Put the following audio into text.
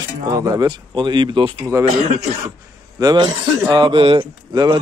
Ona da ver. Onu iyi bir dostumuza verelim, uçursun. Levent abi, Levent.